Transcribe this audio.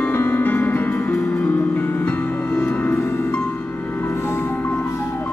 (no speech)